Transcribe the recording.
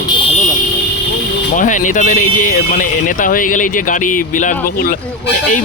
ভালো লাগে। মনে হয় নেতাদের এই যে মানে নেতা হয়ে গেলে এই যে গাড়ি বিলাসবহুল এই।